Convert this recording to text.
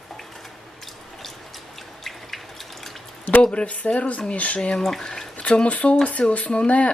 Добре все розмішуємо. В цьому соусі основне